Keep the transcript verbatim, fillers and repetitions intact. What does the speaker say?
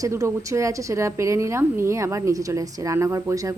দুটো উচ্ছে হয়ে আছে, সেটা পেরে নিলাম, নিয়ে আবার নিচে চলে এসেছে। রান্নাঘর পরিষ্কার।